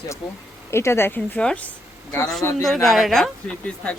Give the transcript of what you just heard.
আপু। এটা দেখেন ভিউয়ার্স, খুব সুন্দর গারারা। থ্রি পিস থাকবে।